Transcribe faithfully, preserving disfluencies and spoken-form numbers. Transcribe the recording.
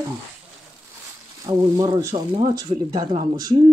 أول مرة ان شاء الله تشوف الإبداع ده مع ام.